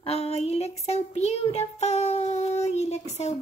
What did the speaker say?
Oh, you look so beautiful. You look so